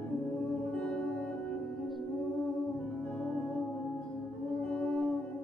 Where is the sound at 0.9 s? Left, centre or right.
Left.